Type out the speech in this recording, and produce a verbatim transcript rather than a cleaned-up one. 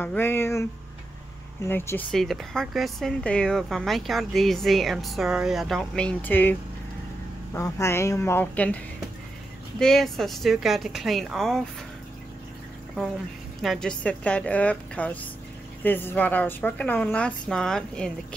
Room and let you see the progress in there. If I make y'all dizzy, I'm sorry, I don't mean to. Uh, I am walking. This I still got to clean off. Um, I just set that up because this is what I was working on last night in the